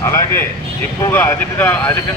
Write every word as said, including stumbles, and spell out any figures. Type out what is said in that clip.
అలాగే ఎక్కువగా అధికంగా అధికంగా.